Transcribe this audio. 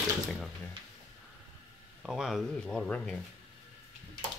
Facing over here. Oh wow, there's a lot of room here.